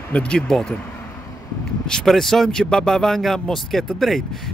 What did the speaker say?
Në të gjithë botën. Shpresojmë që Baba Vanga mos të ketë të drejtë.